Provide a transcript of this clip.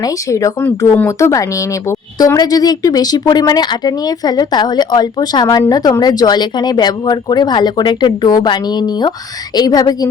সেই রকম ডো মতো বানিয়ে নেব। তোমরা যদি একটু বেশি পরিমাণে আটা নিয়ে ফেলো তাহলে অল্প সামান্য তোমরা জল এখানে ব্যবহার করে ভালো করে একটা ডো বানিয়ে নিও। এইভাবে কিন্তু।